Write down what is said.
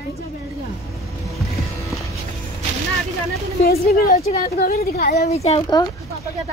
Face reveal हो चुका है, आपको भी दिखा दिया पीछे आपको।